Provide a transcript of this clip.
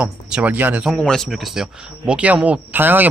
제발 이 안에 성공을 했으면 좋겠어요. 먹기야 뭐 다양하게.